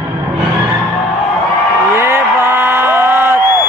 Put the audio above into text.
ये बात।